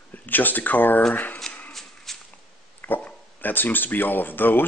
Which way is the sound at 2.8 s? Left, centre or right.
Left.